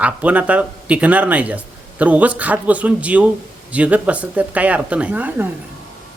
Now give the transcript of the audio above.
आपण आता टिकणार नाही जास्त, तर उगाच खात बसून जीव जगत बसत त्यात काही अर्थ नाही. नाही नाही नाही.